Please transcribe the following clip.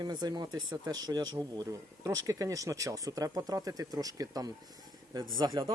Займатися те, що я ж говорю. Трошки, звісно, часу треба потратити, трошки там заглядати.